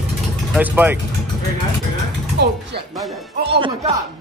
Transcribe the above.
Nice bike. Very nice, very nice. Oh shit, my bad. Oh my God.